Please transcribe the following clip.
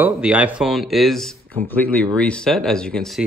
The iPhone is completely reset, as you can see.